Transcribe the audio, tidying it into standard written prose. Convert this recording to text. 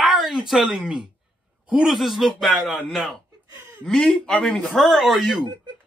Why are you telling me? Who does this look bad on now? Me? I mean her or you?